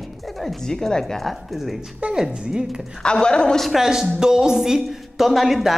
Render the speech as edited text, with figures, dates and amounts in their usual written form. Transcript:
Pega a dica da gata, gente. Pega a dica. Agora vamos para as 12 tonalidades.